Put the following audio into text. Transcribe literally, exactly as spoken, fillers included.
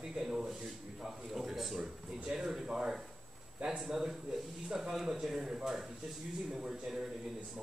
Think I know what you're, you're talking about. Okay, sorry. In generative art, that's another, he's not talking about generative art, he's just using the word generative in this moment.